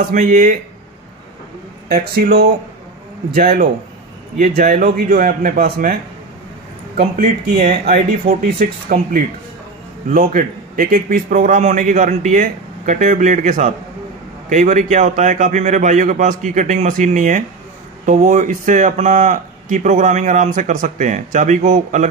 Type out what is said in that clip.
में ये एक्सिलो जायलो, ये जायलो की जो है अपने पास में कंप्लीट की है, ID 46 complete locket, एक एक पीस प्रोग्राम होने की गारंटी है कटे हुए ब्लेड के साथ। कई बार क्या होता है, काफ़ी मेरे भाइयों के पास की कटिंग मशीन नहीं है तो वो इससे अपना की प्रोग्रामिंग आराम से कर सकते हैं, चाबी को अलग।